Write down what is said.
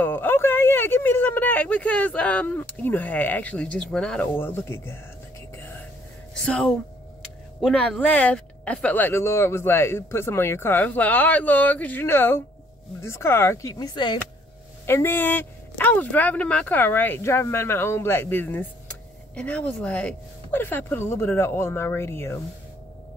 Okay, yeah, give me some of that because, you know, I had actually just run out of oil. Look at God, look at God. So when I left, I felt like the Lord was like, put some on your car. I was like, all right, Lord, because you know, this car, keep me safe. And then I was driving in my car, right? Driving my own black business. And I was like, what if I put a little bit of that oil in my radio?